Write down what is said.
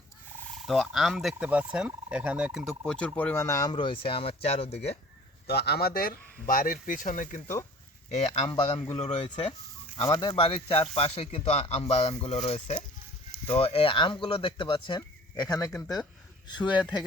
তো আম দেখতে পাচ্ছেন, এখানে কিন্তু প্রচুর পরিমাণে আম রয়েছে আমার চারোদিকে। তো আমাদের বাড়ির পিছনে কিন্তু এই আম বাগানগুলো রয়েছে, আমাদের বাড়ির চারপাশে কিন্তু আম বাগানগুলো রয়েছে। তো এই আমগুলো দেখতে পাচ্ছেন, এখানে কিন্তু শুয়ে থেকে।